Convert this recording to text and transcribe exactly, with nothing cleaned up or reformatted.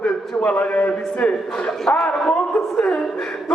চুমা লাগাইয়া দিছে আর বলতেছে।